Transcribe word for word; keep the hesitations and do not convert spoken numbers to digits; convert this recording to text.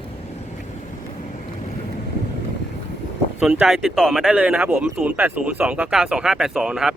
สนใจติดต่อมาได้เลยนะครับผม ศูนย์ แปด ศูนย์ สอง เก้า เก้า สอง ห้า แปด สอง นะครับ